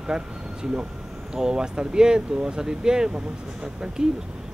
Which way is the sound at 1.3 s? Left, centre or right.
Centre.